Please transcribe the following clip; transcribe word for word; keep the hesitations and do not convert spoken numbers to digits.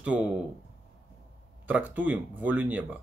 Что трактуем волю неба.